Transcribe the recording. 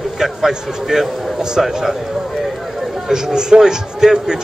O que é que vai suceder, ou seja, as noções de tempo e de